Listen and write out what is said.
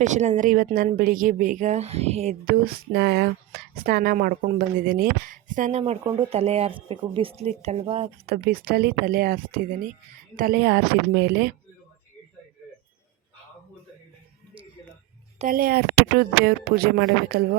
Special ಅಂದರೆ ಇವತ್ತು ನಾನು ಬೆಳಿಗ್ಗೆ ಬೇಗ ಎದ್ದು ಸ್ನಾನ ಮಾಡ್ಕೊಂಡು ಬಂದಿದ್ದೀನಿ. ಸ್ನಾನ ಮಾಡಿಕೊಂಡು ತಲೆ ಆರಿಸ್ಬೇಕು, ಬಿಸಿಲಿತ್ತಲ್ವ, ಬಿಸಿಲಲ್ಲಿ ತಲೆ ಆರಿಸ್ತಿದ್ದೀನಿ. ತಲೆ ಆರಿಸಿದ ಮೇಲೆ ತಲೆ ಆರಿಸ್ಬಿಟ್ಟು ದೇವ್ರ ಪೂಜೆ ಮಾಡಬೇಕಲ್ವ.